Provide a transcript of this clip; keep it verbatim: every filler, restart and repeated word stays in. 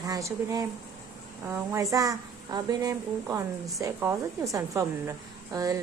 Hàng cho bên em. À, ngoài ra à, bên em cũng còn sẽ có rất nhiều sản phẩm. À,